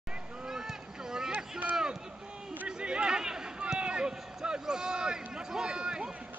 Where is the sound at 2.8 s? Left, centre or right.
Right.